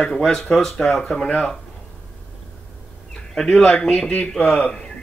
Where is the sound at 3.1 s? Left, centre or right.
Centre.